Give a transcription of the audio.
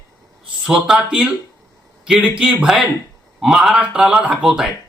स्वतःतील किडकी भयन महाराष्ट्राला दाखवतायत.